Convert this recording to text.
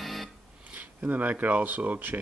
And then I could also change.